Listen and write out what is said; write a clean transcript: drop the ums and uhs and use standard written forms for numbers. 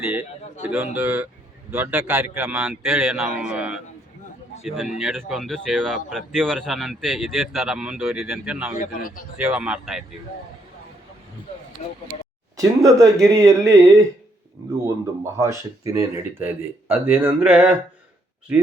ಇದೊಂದು ದೊಡ್ಡ ಕಾರ್ಯಕ್ರಮ ಅಂತೇಳಿ ನಾವು ಇದನ್ನು ನಡೆಸ್ಕೊಂಡು ಸೇವಾ ಪ್ರತಿ ವರ್ಷನಂತೆ ಇದೇ ಥರ ಮುಂದುವರಿದಂತೆ ನಾವು ಇದನ್ನು ಸೇವಾ ಮಾಡ್ತಾ ಇದ್ದೀವಿ. ಚಿನ್ನದ ಗಿರಿಯಲ್ಲಿ ಇಂದು ಒಂದು ಮಹಾಶಕ್ತಿನೇ ನಡೀತಾ ಇದೆ. ಅದೇನೆಂದರೆ ಶ್ರೀ.